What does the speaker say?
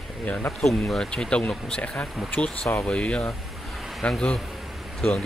Nắp thùng Traton nó cũng sẽ khác một chút so với Ranger. Thường.